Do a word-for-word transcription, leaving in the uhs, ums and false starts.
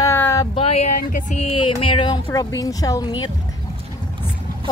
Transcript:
Bayan kasi merong provincial meet.